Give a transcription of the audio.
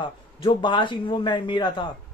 जो बाहर सीन वो मैं मेरा था।